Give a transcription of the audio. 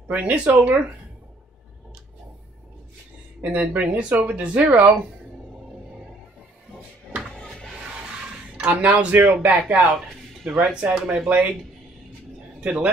Bring this over, and then bring this over to zero. I'm now zeroed back out to the right side of my blade, to the left.